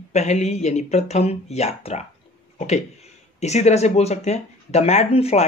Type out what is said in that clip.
पहली यानी प्रथम यात्रा। ओके, इसी तरह से बोल सकते हैं the maiden.